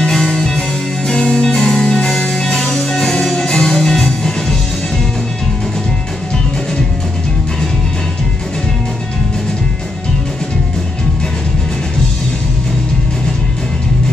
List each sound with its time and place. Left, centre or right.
0.0 s music: centre
2.2 s music: left